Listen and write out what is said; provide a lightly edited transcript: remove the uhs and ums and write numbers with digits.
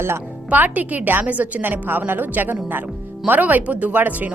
వల్ల పార్టీకి డ్యామేజ్ వచ్చిందనే భావనలో జగన్ ఉన్నారు. మరోవైపు దువ్వాడ.